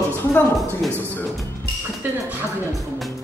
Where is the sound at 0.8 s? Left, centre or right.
Centre.